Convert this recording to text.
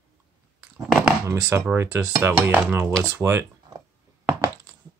Let me separate this, that way I know what's what.